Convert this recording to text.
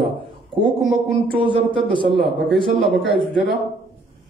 Ko kuma kun tozartar da sallah, ba kai sallah ba kai sujada.